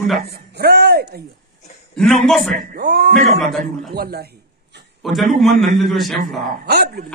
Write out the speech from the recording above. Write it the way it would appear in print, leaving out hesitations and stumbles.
Da. Na n kɔfɛ ne ka bila dajuru la. O tɛ n'u ma nali dɔrɔn siɲɛ fila.